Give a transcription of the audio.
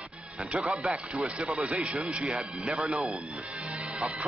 and took her back to a civilization she had never known. A